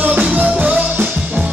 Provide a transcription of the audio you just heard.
Lo digo yo.